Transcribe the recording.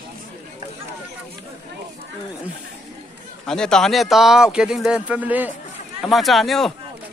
Hane ta, hane ta, okay, Dinglen family. Amang cha hane o.